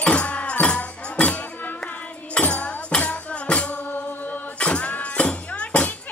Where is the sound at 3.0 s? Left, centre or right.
Left.